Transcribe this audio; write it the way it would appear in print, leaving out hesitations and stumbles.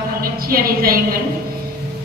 थांनो थियारि जायोमोन।